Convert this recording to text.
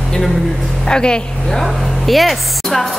In een minuut. Oké. Ja? Yes. 12.